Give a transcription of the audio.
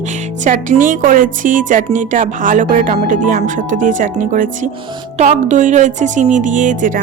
চাটনি করেছি, চাটনিটা ভালো করে টমেটো দিয়ে আমসত্ত্ব দিয়ে চাটনি করেছি। টক দই রয়েছে চিনি দিয়ে, যেটা।